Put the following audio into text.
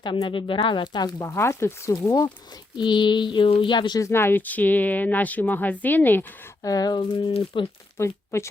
Там навибирала так багато всього. І я вже, знаючи наші магазини,